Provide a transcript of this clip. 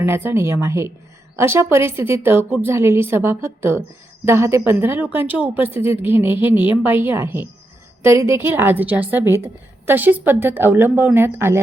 करण्याचा नियम आहे. अशा परिस्थितीत तहकूब झालेली सभा फक्त 10 ते 15 लोकांच्या उपस्थितीत घेणे हे नियमबाह्य आहे. तरी देखील आजच्या सभेत तशीच पद्धत अवलंबवण्यात आल्या.